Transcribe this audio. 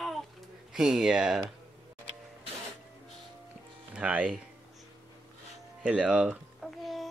Yeah. Hi. Hello.